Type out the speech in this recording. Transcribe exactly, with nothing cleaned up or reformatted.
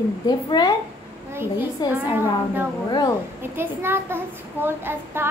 In different places around the world. It is not as cold as the